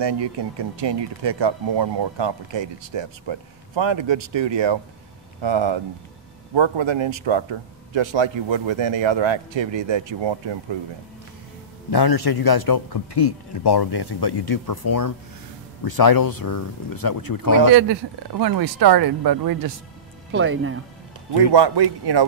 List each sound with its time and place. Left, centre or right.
0.0 s speech: right
11.9 s speech: left
17.6 s speech: right
20.2 s speech: right
21.5 s speech: right